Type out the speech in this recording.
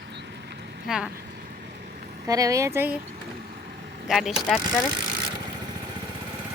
હા, ઘરે વયા જઈએ. ગાડી સ્ટાર્ટ કરે.